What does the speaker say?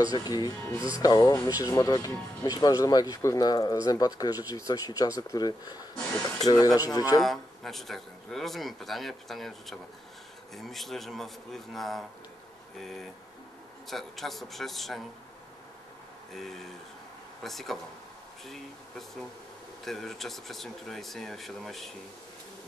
Jaki uzyskało. Myślę, że ma to myśli pan, że to ma jakiś wpływ na zębatkę rzeczywistości czasu, który kreuje naszym życiem? Znaczy tak, rozumiem pytanie rzeczowe. Myślę, że ma wpływ na czasoprzestrzeń plastikową, czyli po prostu tę czasoprzestrzeń, która istnieje w świadomości.